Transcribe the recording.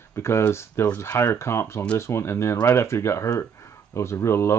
because there was higher comps on this one, and then right after he got hurt, there was a real low.